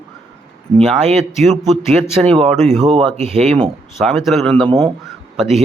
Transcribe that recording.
న్యాయ తీర్పు తీర్చని వాడు యెహోవాకి హేయము. సామెతల గ్రంథము.